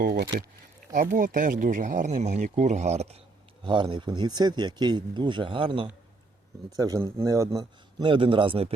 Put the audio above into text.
Або теж дуже гарний Магнікур Гард. Гарний фунгіцид, який дуже гарно, це вже не один раз ми.